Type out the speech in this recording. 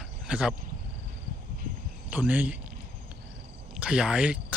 นะครับ ต้นนี้ ขยาย